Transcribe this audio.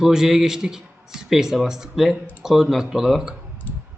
Projeye geçtik. Space'e bastık ve koordinatlı olarak.